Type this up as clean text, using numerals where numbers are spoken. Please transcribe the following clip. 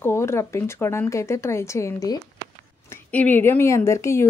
Score రప్పించుకోవడానికి అయితే try చేయండి. ఈ వీడియో మీ అందరికీ.